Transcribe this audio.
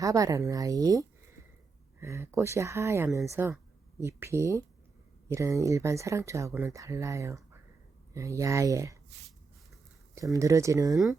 하바라는 아이, 꽃이 하얗면서 잎이 이런 일반 사랑초하고는 달라요. 야엘 좀 늘어지는.